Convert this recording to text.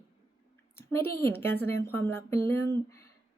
ไม่ได้เห็นการแสดงความรักเป็นเรื่อง